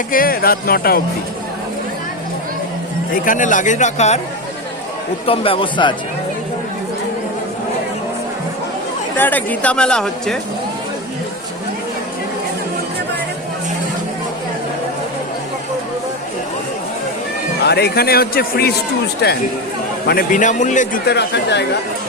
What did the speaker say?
থেকে রাত 9টা অবধি। এইখানে লাগেজ রাখার উত্তম ব্যবস্থা আছে। এটা একটা গীতা মেলা হচ্ছে। আর এখানে হচ্ছে free to stand, মানে বিনামূল্যে জুতো রাখার জায়গা।